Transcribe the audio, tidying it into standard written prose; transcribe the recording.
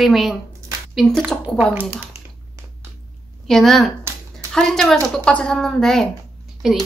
크림인 민트 초코바입니다. 얘는 할인점에서 똑같이 샀는데 얘는